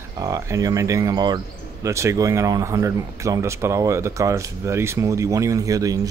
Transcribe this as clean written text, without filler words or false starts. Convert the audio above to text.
and you're maintaining about, let's say, going around 100 kilometers per hour, the car is very smooth. You won't even hear the engine.